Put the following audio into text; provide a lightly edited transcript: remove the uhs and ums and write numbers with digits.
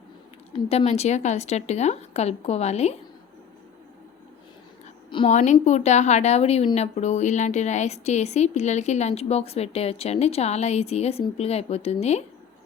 అంతా మంచిగా కలిసేటట్టుగా కలుపుకోవాలి. మార్నింగ్ పూట హడావుడి ఉన్నప్పుడు ఇలాంటి రైస్ చేసి పిల్లలకి లంచ్ బాక్స్ పెట్టేయచ్చండి. చాలా ఈజీగా సింపుల్గా అయిపోతుంది.